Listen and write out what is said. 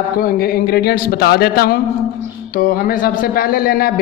आपको इंग्रेडिएंट्स बता देता हूँ। तो हमें सबसे पहले लेना है।